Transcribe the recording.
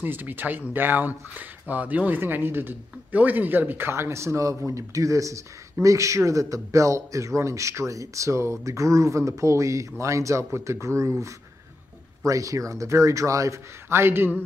Needs to be tightened down. The only thing I needed to, the only thing you got to be cognizant of when you do this is you make sure that the belt is running straight. So the groove and the pulley lines up with the groove right here on the Varidrive. I didn't